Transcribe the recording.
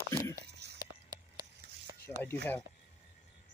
So I do have